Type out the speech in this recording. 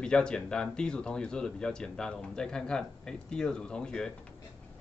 比较简单，第一组同学做的比较简单，我们再看看，哎，第二组同学。